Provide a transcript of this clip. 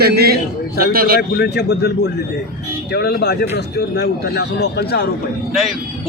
त्यांनी सावित्रीबाई फुलेंच्या बद्दल बोललेले, त्यावेळेला भाजप रस्त्यावर नाही उतरले असं लोकांचा आरोप आहे. नाही.